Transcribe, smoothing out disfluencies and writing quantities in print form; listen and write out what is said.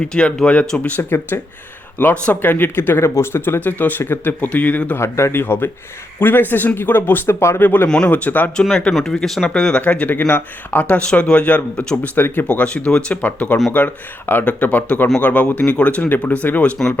PTR 2024-এর ক্ষেত্রে lots of candidate কিন্তু এখানে বসতে চলেছে। তো সেক্ষেত্রে প্রতিযোগিতা কিন্তু হাড্ডাহাড্ডি হবে। 20-22 সেশন কী করে বসতে পারবে বলে মনে হচ্ছে, তার জন্য একটা নোটিফিকেশান আপনাদের দেখায়, যেটা কিনা 28/6/2024 তারিখে প্রকাশিত হচ্ছে। পার্থ কর্মকার, ডক্টর পার্থ কর্মকার বাবু তিনি করেছেন, ডেপুটি সেক্রেটারি, ওয়েস্ট বেঙ্গল।